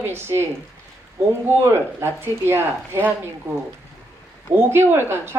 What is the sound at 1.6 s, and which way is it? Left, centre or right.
Speech, right.